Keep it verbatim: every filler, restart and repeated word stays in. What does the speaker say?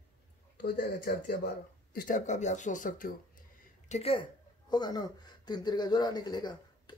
तो हो जाएगा चार तिया बारह। इस टाइप का भी आप सोच सकते हो, ठीक है, होगा ना। तीन तीन का जोड़ा निकलेगा। तो।